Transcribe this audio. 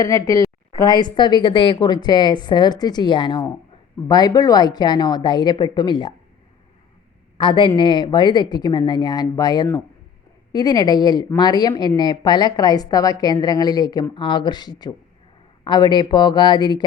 ഇന്റർനെറ്റിൽ ക്രൈസ്തവികതയെക്കുറിച്ച് സെർച്ച് ചെയ്യാനോ ബൈബിൾ വായിക്കാനോ ധൈര്യപ്പെട്ടുമില്ല. അതെന്നെ വഴിതെറ്റിക്കുമെന്ന് ഞാൻ ഭയന്നു. ഇതിനിടയിൽ മറിയം എന്നെ പല ക്രൈസ്തവ കേന്ദ്രങ്ങളിലേക്കും ആകർഷിച്ചു. അവിടെ പോകാതിരിക്കാൻ.